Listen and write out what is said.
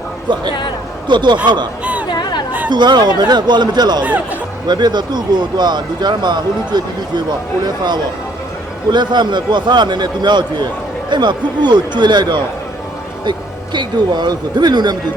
သူကဟောက်တာ ပြန်ရတာလား။ သူကတော့ဘယ်တဲ့ကိုကလည်းမကြက်လာဘူးလေ။ဝယ်ပြတော့သူ့ကိုသူကလူကြားမှာဟိုလူကျွေးဒီလူကျွေးပေါ့ကိုလည်းစားပေါ့ကိုလည်းစားမလဲကိုကစားရနေနဲ့သူများကိုကျွေးအဲ့မှာဖူးဖူးကိုကျွေးလိုက်တော့အဲ့ကိတ်တို့ပါလို့ဆိုတပည့်လူနဲ့မတူ။